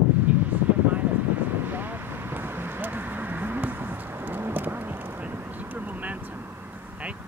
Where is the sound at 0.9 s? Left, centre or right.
Right.